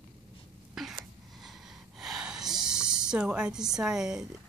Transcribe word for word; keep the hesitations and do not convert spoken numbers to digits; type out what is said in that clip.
So I decided.